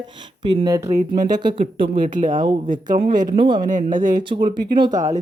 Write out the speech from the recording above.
പിന്നെ ട്രീറ്റ്മെൻറ്റൊക്കെ കിട്ടും വീട്ടിൽ. ആ വിക്രം വരുന്നു, അവനെ എണ്ണ തേച്ച് കുളിപ്പിക്കണു, താളി.